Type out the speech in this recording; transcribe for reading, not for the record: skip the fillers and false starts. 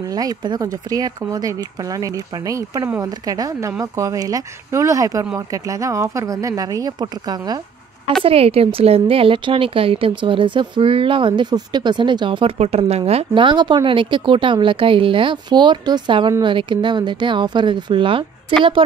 இல்லை, இப்போ தான் கொஞ்சம் ஃப்ரீயாக இருக்கும் போது எடிட் பண்ணலான்னு எடிட் பண்ணேன். இப்போ நம்ம வந்திருக்க இடம் நம்ம கோவையில் லூலு ஹைப்பர் மார்க்கெட்டில் தான் ஆஃபர் வந்து நிறைய போட்டிருக்காங்க. கிராசரி ஐட்டம்ஸ்லேருந்து எலக்ட்ரானிக் ஐட்டம்ஸ் வரைக்கும் ஃபுல்லாக வந்து 50% ஆஃபர் போட்டிருந்தாங்க. நாங்கள் போன அன்னைக்கு கூட்டம் அவ்வளோக்கா இல்லை. 4 to 7 வரைக்கும் தான் வந்துட்டு ஆஃபர் இது ஃபுல்லாக. சில